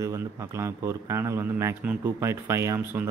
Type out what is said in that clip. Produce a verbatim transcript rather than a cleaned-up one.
வந்து பார்க்கலாம். இப்போ ஒரு பேனல் வந்து maximum two point five amps வந்து.